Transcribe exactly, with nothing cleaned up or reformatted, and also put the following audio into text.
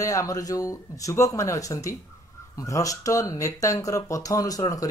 ଆମର ଯୋଉ ଯୁବକମାନେ ଅଛନ୍ତି, ଭ୍ରଷ୍ଟ ନେତାଙ୍କର ପଥ ଅନୁସରଣ କରି।